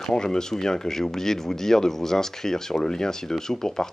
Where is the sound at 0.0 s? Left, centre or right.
Centre.